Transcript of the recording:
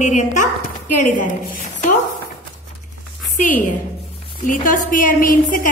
ಅಂತ ಕೇಳಿದ್ದಾರೆ. So see, lithosphere means.